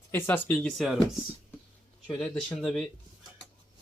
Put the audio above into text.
Esas bilgisayarımız. Şöyle dışında bir